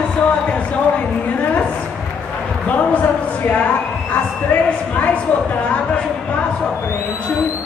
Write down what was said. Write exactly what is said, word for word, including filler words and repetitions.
Atenção, atenção, meninas. Vamos anunciar as três mais votadas, um passo à frente.